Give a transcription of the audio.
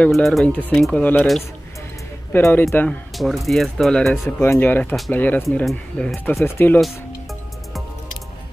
Regular 25 dólares, pero ahorita por 10 dólares se pueden llevar estas playeras, miren, de estos estilos.